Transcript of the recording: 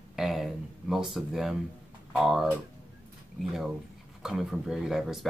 And most of them are, you know, coming from very diverse